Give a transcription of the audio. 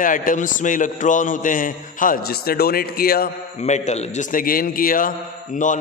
Atoms में electron होते हैं। हाँ, जिसने डोनेट किया मेटल, जिसने गेन किया नॉन।